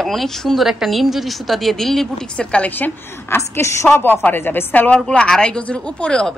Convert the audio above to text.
অনেক সুন্দর একটা নিমজুরি সুতা দিয়ে দিল্লি বুটিক্সের কালেকশন, আজকে সব অফারে যাবে। সালোয়ারগুলো 2.5 গজের উপরে হবে।